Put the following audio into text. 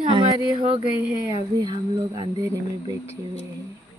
हमारी हो गई है, अभी हम लोग अंधेरे में बैठे हुए हैं।